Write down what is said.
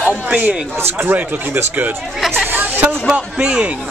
On Being. It's great looking this good. Tell us about Being.